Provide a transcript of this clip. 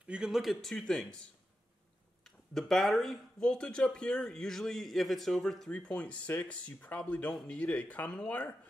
You can look at two things. The battery voltage up here, usually if it's over 3.6, you probably don't need a common wire.